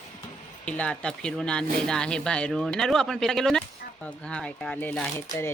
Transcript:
तिला आता फिरून आणलेला आहे बाहेरून. नरू, आपण फिरायला गेलो ना. बघा काय काय आलेलं आहे तर.